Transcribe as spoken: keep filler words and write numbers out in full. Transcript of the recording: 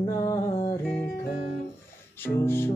রেখা।